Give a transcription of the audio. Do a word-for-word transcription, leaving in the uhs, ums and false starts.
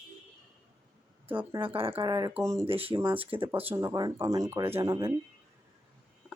তো আপনারা কারা কারা এরকম দেশি মাছ খেতে পছন্দ করেন কমেন্ট করে জানাবেন।